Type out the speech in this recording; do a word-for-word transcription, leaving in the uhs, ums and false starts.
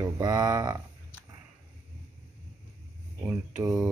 Coba untuk.